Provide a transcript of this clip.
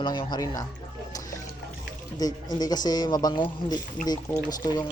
Lang yung harina. Hindi kasi mabango, hindi ko gusto yung